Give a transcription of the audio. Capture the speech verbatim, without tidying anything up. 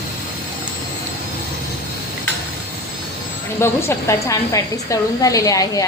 आणि बघू शकता, छान पॅटीस तळून झालेले आहे.